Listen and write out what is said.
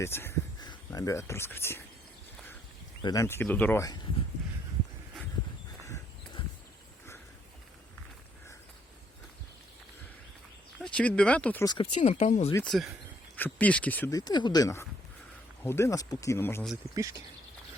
На бювет Трускавці. Йдемо тільки до дороги. Чи від бювету в Трускавці, напевно, звідси, щоб пішки сюди йти, година. Година спокійно можна зайти пішки.